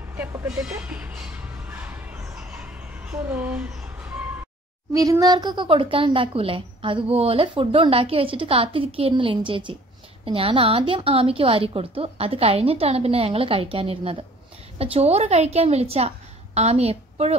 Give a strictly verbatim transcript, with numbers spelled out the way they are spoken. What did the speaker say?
സ്റ്റെപ്പൊക്കെ ഇട്ടിട്ട് വിരുന്നുകാർക്കൊക്കെ കൊടുക്കാൻ ഉണ്ടാക്കൂലേ, അതുപോലെ ഫുഡ് ഉണ്ടാക്കി വെച്ചിട്ട് കാത്തിരിക്കുകയായിരുന്നു ലിൻ ചേച്ചി. ഞാൻ ആദ്യം ആമിക്ക് വാരി കൊടുത്തു. അത് കഴിഞ്ഞിട്ടാണ് പിന്നെ ഞങ്ങൾ കഴിക്കാനിരുന്നത്. അപ്പൊ ചോറ് കഴിക്കാൻ വിളിച്ച ആമി എപ്പോഴും.